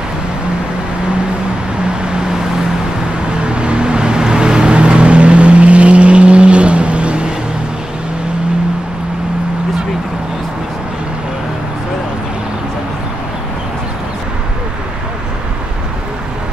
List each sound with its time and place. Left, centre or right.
3.4 s vehicle: right